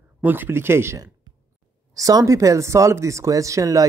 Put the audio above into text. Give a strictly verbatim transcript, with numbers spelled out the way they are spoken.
Multiplication. Some people solve this question like